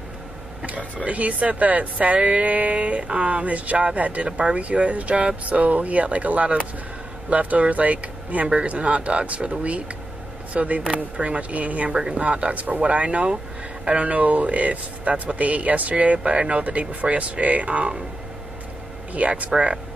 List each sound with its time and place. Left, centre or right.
1.0 s speech: right
19.1 s speech: right